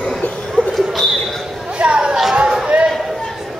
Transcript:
Get out of there, Austin!